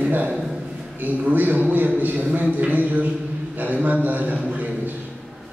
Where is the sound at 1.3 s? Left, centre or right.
Right.